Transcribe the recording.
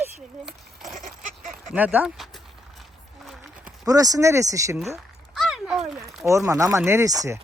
Neden? Burası neresi şimdi? Orman. Orman ama neresi?